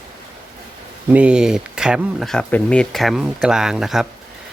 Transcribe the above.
มีดแคมป์นะครับ เป็นมีดแคมป์กลางนะครับ